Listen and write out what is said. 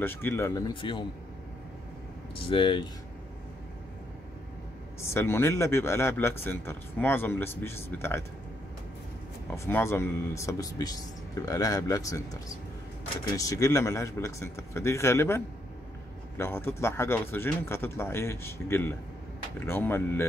شيجيلا ولا مين فيهم؟ إزاي؟ السالمونيلا بيبقى لها black center في معظم ال species بتاعتها، أو في معظم ال subspecies تبقى لها black centers، لكن الشيجيلا ملهاش black center. فدي غالبا لو هتطلع حاجة pathogenic هتطلع إيه؟ شيجيلا، اللي هم.